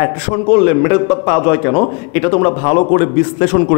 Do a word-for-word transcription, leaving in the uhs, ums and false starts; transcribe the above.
Titration করলে metal উৎপাদ পাওয়া যায় কেন, এটা তোমরা ভালো করে বিশ্লেষণ করে।